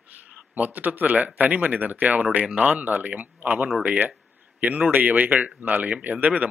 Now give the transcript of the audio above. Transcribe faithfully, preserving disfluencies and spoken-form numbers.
மொத்தத்துல தனி மனிதனுக்கு அவனுடைய நான்னாலையும் அவனுடைய என்னுடையவைகள்னாலையும் எந்தவித